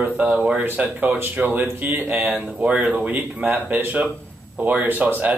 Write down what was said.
With Warriors head coach Joe Luedtke and Warrior of the Week, Matt Bishop. The Warriors host